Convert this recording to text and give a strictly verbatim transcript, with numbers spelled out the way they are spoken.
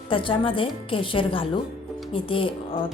त्याच्यामध्ये केशर घालू. मी ते.